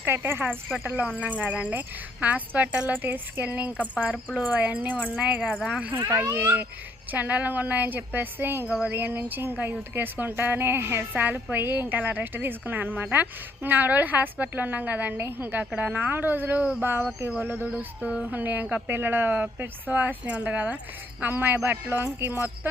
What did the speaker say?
అయితే హాస్పిటల్లో ఉన్నాం కదండి. హాస్పిటల్లో తీసుకెళ్ళి ఇంకా పరుపులు అవన్నీ ఉన్నాయి కదా, ఇంకా అవి చండాలంగా ఉన్నాయని చెప్పేసి ఇంకా ఉదయం నుంచి ఇంకా ఉతికేసుకుంటానే సాలిపోయి ఇంకా అలా రెస్ట్ తీసుకున్నాను అనమాట. 4 రోజులు హాస్పిటల్లో ఉన్నాం కదండి. ఇంకా అక్కడ 4 రోజులు బావకి ఒళ్ళు దుడుస్తూ ఇంకా పిల్లల పిచ్చువాసన ఉంది కదా, అమ్మాయి బట్టలు ఇంక మొత్తం.